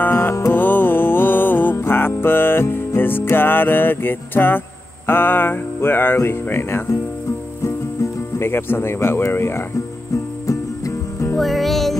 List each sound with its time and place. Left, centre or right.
0.0 s music: left
11.3 s music: centre